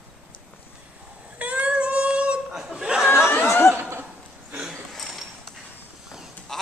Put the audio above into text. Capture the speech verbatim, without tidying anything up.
Harold!